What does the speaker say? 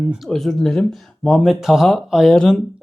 Özür dilerim. Muhammed Taha Ayar'ın.